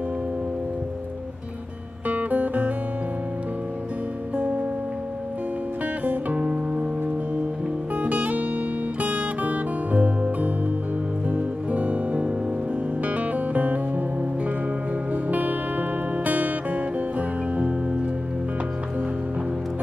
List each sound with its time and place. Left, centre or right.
2.0 s music: right
4.4 s music: right
6.0 s music: right
7.9 s music: right